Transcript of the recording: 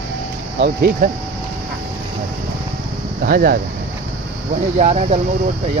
और ठीक है। अच्छा, कहाँ जा रहे हैं? वहीं जा रहे हैं डलमऊ रोड पे।